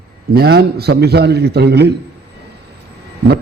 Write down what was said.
ഞാൻ സംവിധാനം ചെയ്ത ചിത്രങ്ങളിൽ.